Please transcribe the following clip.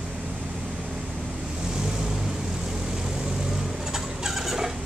(no speech)